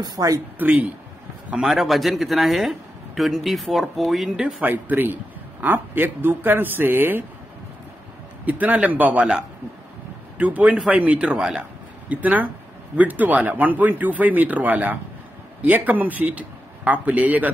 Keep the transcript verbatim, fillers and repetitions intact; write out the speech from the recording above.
Five three. हमारा वजन कितना है? Twenty four point five three. आप एक दुकान से इतना लंबा वाला two point five metre वाला, इतना विड्थ वाला one point two five metre वाला एक M M sheet आप लेगा।